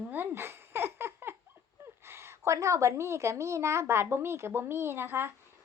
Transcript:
เงิน คนเฮาบัดมีก็มีนะ บาดบ่มีก็บ่มีนะคะ